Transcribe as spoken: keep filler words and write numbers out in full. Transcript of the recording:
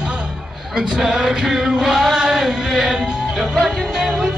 เธอคือวันเย็นเดี๋ยวรักกันในหัว